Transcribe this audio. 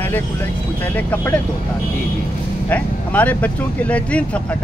मैले कुचैले कपड़े धोता है। जी जी। है, हमारे बच्चों की लेटरिन सफा।